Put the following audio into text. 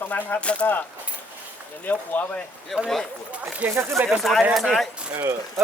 ตรงนั้นครับ แล้วก็ เดี๋ยวเลี้ยวขวาไป ไอ้เกียงก็ขึ้นไปเป็นตัวแทนนี่ เออ